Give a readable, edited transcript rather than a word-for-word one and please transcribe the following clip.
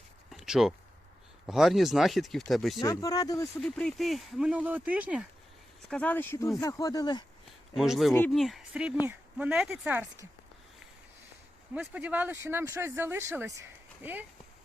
Що? Гарні знахідки в тебе сьогодні. Нам порадили сюди прийти минулого тижня. Сказали, що тут знаходили Можливо. срібні монети царські. Ми сподівалися, що нам щось залишилось. І